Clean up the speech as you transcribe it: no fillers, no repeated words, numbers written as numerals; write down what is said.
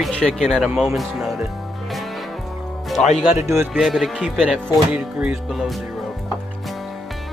Chicken at a moment's notice. All you got to do is be able to keep it at 40 degrees below zero.